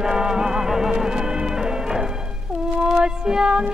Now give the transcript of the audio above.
我想。